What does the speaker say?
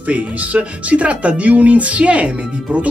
Face, si tratta di un insieme di protocolli.